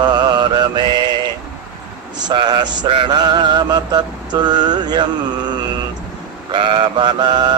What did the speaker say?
రమే. సహస్రనామ తత్తుల్యం రామనామ.